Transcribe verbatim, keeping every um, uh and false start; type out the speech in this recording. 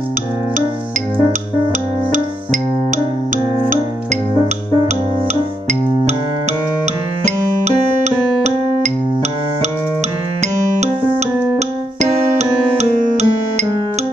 (no speech)